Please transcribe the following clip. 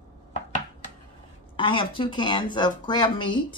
I have 2 cans of crab meat.